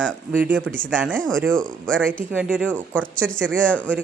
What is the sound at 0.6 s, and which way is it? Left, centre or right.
Speech, centre.